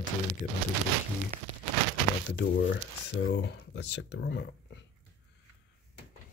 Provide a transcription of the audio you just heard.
To get my digital key to lock the door. So let's check the room out.